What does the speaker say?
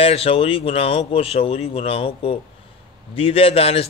शऊरी गुनाहों को शऊरी गुनाहों को दीदे दानिस्ता।